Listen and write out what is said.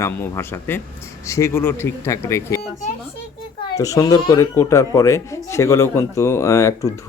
গ্রাম্য ভাষাতে, সেগুলো ঠিকঠাক রেখে তো সুন্দর করে কোটার পরে সেগুলো কিন্তু একটু।